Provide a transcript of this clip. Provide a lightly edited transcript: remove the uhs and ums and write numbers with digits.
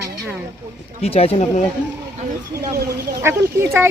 হ্যাঁ। কি চাইছেন আপনারা এখন? এখন কি চাই?